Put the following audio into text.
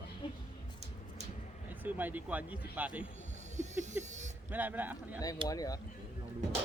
ไปซื้อใหม่ดีกว่า 20 บาทเอง ไม่ได้ไม่ได้เอาเนี่ย ในหัวนี่เหรอ ลองดู